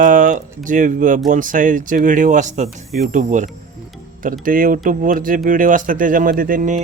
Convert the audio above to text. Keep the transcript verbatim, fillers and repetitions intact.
जे बोन्साईचे व्हिडिओ असतात यूट्यूबवर, तर ते यूट्यूबवर जे व्हिडिओ असतात त्याच्यामध्ये त्यांनी.